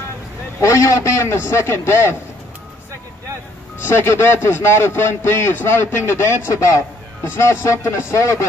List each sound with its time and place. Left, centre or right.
0.6 s a man's voice: left
3.8 s a man's voice: left
6.4 s a man's voice: left